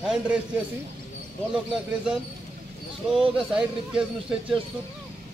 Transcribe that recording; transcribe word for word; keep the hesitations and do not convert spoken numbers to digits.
Hand race చేసి twelve ఓ clock reason స్లోగా side rib కేజ్ను stretch చేస్తూ.